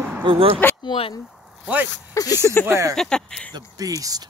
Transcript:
One. What? This is where the beast.